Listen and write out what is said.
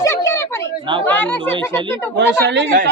नाव काय म्हणलं? वैशाली. वैशाली.